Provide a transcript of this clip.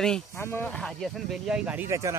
हम हाजी हसन बेलिया की गाड़ी ते चला।